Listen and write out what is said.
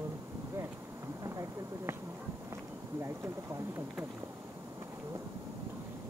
ఎందుకంటే హైట్కి వెళ్ళిపోయి చేస్తున్నావు, నీకు హైట్కి వెళ్తే క్వాలిటీ తగ్గిపోద్ది.